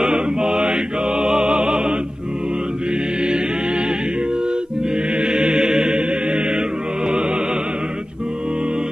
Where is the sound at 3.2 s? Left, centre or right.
Right.